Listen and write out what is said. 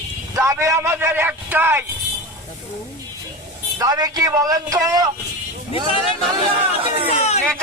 দাবি আমাদের একটাই, দাবি কি বলেন তো?